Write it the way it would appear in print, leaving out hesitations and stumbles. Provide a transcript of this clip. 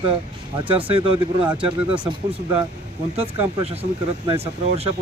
आचारसंहिता होती, पूर्ण आचारसंहिता संपूनसुद्धा कोणतंच काम प्रशासन करत नाही. 17 वर्षापासून.